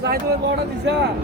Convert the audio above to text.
বড় দিছা।